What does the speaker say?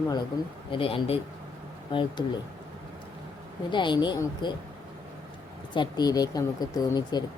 മുളകും ഒരു 2 വെളുത്തുള്ളി. എന്നിട്ട് അതിന് നമുക്ക് ചട്ടിയിലേക്ക് നമുക്ക് തൂമിച്ചെടുക്കാം.